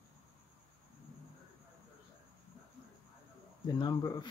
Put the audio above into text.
The number of